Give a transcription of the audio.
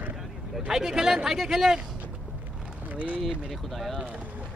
थाइके खेलें, थाइके खेलें। ओए मेरे खुदाया।